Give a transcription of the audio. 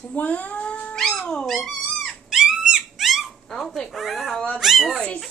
Wow. I don't think we're gonna have lots of boys.